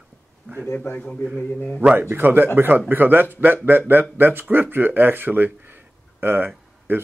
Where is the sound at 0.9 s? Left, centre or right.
Left.